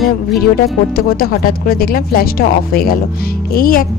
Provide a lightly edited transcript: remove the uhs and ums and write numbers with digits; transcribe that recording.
ভিডিওটা করতে করতে হঠাৎ করে দেখলাম ফ্ল্যাশটা অফ হয়ে গেল। এই এক।